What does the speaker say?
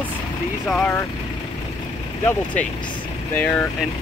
These are Doubletakes. They're an